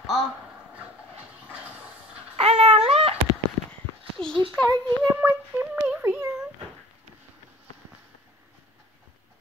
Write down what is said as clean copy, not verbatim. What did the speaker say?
Oh. Alors là, j'ai perdu la moitié de mes yeux.